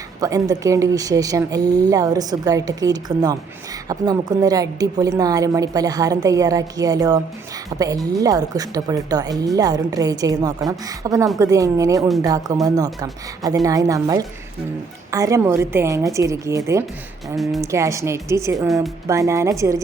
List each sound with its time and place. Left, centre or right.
0.2 s a woman's voice: centre
17.3 s a woman's voice: centre
17.6 s a woman's voice: centre
18.5 s a woman's voice: centre
19.0 s a woman's voice: centre